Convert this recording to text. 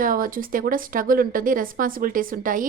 చూస్తే కూడా స్ట్రగుల్ ఉంటుంది, రెస్పాన్సిబిలిటీస్ ఉంటాయి.